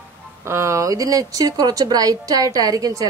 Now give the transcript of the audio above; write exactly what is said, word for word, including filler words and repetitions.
ഇതിന് ഇച്ചിരി കുറച്ച് ബ്രൈറ്റ് ആയിട്ടായിരിക്കും.